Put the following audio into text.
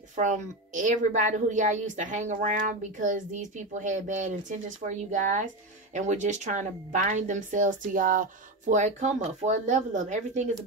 from everybody who y'all used to hang around, because these people had bad intentions for you guys and were just trying to bind themselves to y'all for a come up, for a level up. Everything is